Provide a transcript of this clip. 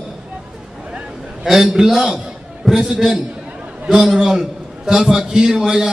And beloved President General Salva Kiir.